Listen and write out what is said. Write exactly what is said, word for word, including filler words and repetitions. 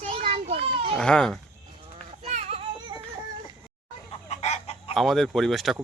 হ্যাঁ, আমাদের পরিবেশটা খুব।